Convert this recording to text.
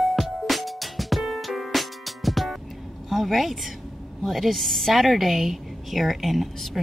All right. Well, it is Saturday here in